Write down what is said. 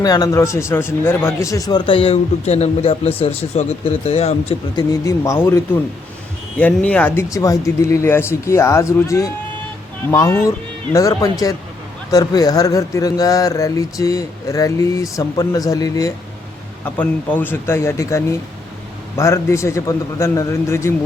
मी आनंदराव शेषराव शिनगारे, भाग्यशेष वार्ता या यूट्यूब चॅनलमध्ये आपलं सहर्ष स्वागत करत आहे. आमचे प्रतिनिधी माहूर येथून यांनी अधिकची माहिती दिलेली अशी की आज रोजी माहूर नगरपंचायततर्फे हर घर तिरंगा रॅली संपन्न झालेली आहे. आपण पाहू शकता, या ठिकाणी भारत देशाचे पंतप्रधान नरेंद्रजी.